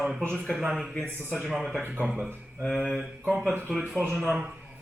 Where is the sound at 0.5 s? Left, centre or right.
Centre.